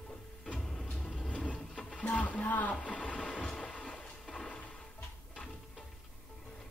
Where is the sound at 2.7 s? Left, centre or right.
Left.